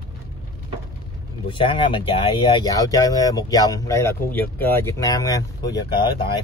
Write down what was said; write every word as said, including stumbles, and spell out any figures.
Buổi sáng mình chạy dạo chơi một vòng. Đây là khu vực Việt Nam nha, khu vực ở tại.